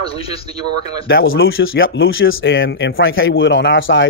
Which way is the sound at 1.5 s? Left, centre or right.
Left.